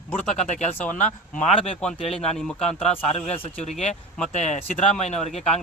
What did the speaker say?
ಬಿಡ್ತಕ್ಕಂಥ ಕೆಲಸವನ್ನು ಮಾಡಬೇಕು ಅಂತೇಳಿ ನಾನು ಈ ಮುಖಾಂತರ ಸಾರಿಗೆ ಸಚಿವರಿಗೆ ಮತ್ತು ಸಿದ್ದರಾಮಯ್ಯನವರಿಗೆ, ಕಾಂಗ್ರೆಸ್.